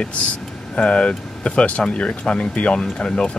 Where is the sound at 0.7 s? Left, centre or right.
Left.